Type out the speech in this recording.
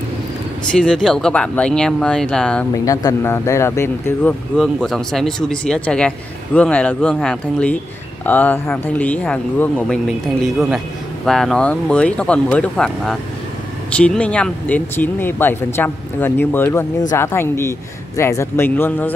Xin giới thiệu các bạn và anh em, đây là mình đang cần, đây là bên cái gương của dòng xe Mitsubishi Attrage. Gương này là gương hàng thanh lý, hàng gương của mình thanh lý gương này. Và nó mới, nó còn mới được khoảng 95 đến 97%, gần như mới luôn. Nhưng giá thành thì rẻ giật mình luôn, nó.